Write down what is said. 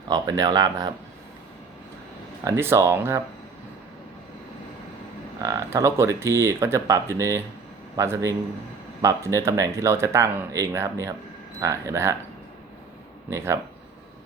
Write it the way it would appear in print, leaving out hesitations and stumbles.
ออกเป็นแนวราบนะครับ อันที่สองครับ ถ้าเรากดอีกทีก็จะปรับอยู่ในบานสลิงปรับอยู่ในตำแหน่งที่เราจะตั้งเองนะครับนี่ครับเห็นไหมฮะ นี่ครับ